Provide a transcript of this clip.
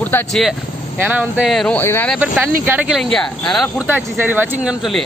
கொடுத்தாச்சு. ஏன்னா வந்து நிறைய பேர் தண்ணி கிடைக்கல இங்கே, அதனால கொடுத்தாச்சு. சரி வச்சுங்கன்னு சொல்லி.